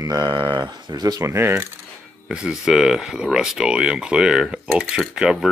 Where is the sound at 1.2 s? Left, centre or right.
Right.